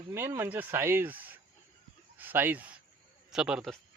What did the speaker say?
Main म्हणजे size जबरदस्त.